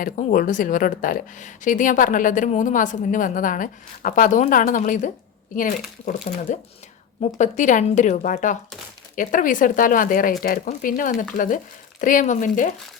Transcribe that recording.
ആയിരിക്കും ഗോൾഡും സിൽവറും എടുത്താൽ. പക്ഷേ ഇത് ഞാൻ പറഞ്ഞല്ലോ, ഇതൊരു 3 മാസം മുന്നേ വന്നതാണ്. അപ്പോൾ അതുകൊണ്ടാണ് നമ്മളിത് ഇങ്ങനെ കൊടുക്കുന്നത്. 32 രൂപ കേട്ടോ. എത്ര പീസ് എടുത്താലും അതേ റേറ്റ് ആയിരിക്കും. പിന്നെ വന്നിട്ടുള്ളത് 3 mmന്റെ.